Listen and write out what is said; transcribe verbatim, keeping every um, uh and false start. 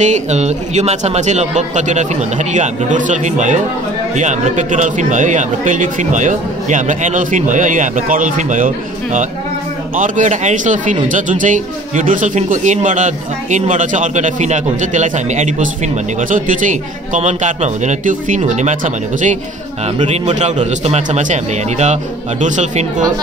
यो माछामा चाहिँ लगभग कतिवटा फिन भन्दाखेरि यो हाम्रो डोर्सल फिन भयो, यो हाम्रो पेक्टोरल फिन भयो, यो हाम्रो पेल्भिक फिन भयो, यो हाम्रो एनल फिन भयो, यो हाम्रो कडल फिन भयो। अर्को एउटा एडिसनल फिन हुन्छ जुन चाहिँ यो डोर्सल फिनको एन्डबाट एन्डबाट चाहिँ अर्को एउटा फिन आएको हुन्छ, त्यसलाई चाहिँ हामी एडिपोज फिन भन्ने गर्छौँ। त्यो चाहिँ कमन कार्पमा हुँदैन। त्यो फिन हुने माछा भनेको चाहिँ हाम्रो रेनबो ट्राउटहरू जस्तो माछामा चाहिँ हामीले यहाँनिर डोर्सल फिनको।